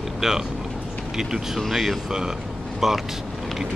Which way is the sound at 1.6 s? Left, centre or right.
Centre.